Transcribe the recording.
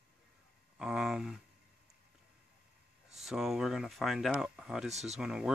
So we're gonna find out how this is gonna work.